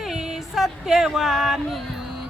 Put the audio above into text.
Satyavani.